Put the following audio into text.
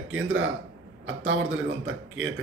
ಕೇಂದ್ರ ಅತ್ತಾವರದಲ್ಲಿರುವಂಥ.